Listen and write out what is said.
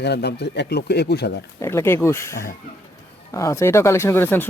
এখানে দাম তো 1,21,000। 1,21,000। হ্যাঁ। আচ্ছা, এটাও কালেকশন করেছেন।